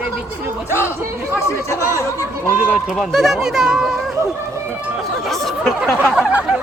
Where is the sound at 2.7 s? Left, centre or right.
Centre.